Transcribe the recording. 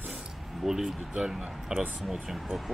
Более детально рассмотрим.